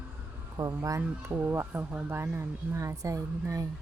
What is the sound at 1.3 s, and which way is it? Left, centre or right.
Speech, right.